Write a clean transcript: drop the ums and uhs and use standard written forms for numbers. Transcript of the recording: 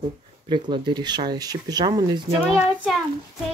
Приклади рішає. Ще піжаму не зняла. Це моя оця. Це.